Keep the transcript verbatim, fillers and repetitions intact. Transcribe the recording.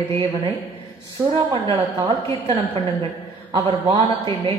தேவனை சுரமண்டலத்தால் கீர்த்தனம் பண்ணுங்கள். அவர் வானத்தை.